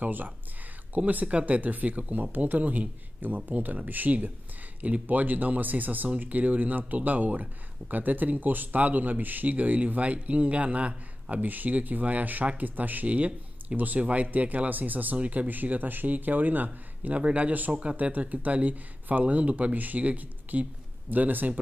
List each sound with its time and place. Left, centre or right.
0.0 s speech: right